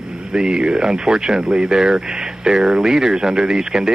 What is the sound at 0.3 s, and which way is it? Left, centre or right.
Speech, right.